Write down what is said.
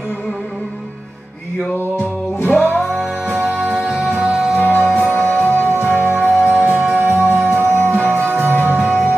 よ。